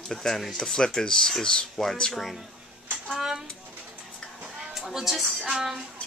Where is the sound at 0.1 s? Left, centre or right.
Centre.